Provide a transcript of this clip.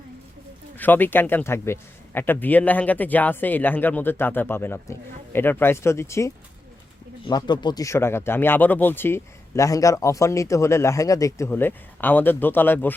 সবই can can থাকবে। একটা বিয়ের লেহেঙ্গাতে যা আছে এই লেহেঙ্গার মধ্যে তা তা পাবেন আপনি। এটার প্রাইসটাও দিচ্ছি মাত্র 2500 টাকাতে। আমি আবারও বলছি, লেহেঙ্গার অফার নিতে হলে, লেহেঙ্গা দেখতে হলে আমাদের দোতলায় বসে।